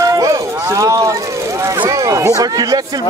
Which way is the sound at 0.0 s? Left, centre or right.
Right.